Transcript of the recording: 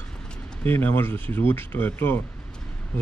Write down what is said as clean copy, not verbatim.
I ne može da se izvuče, to je to.